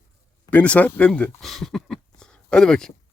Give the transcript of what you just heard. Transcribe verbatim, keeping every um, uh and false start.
Beni sahiplendi. Hadi bakayım.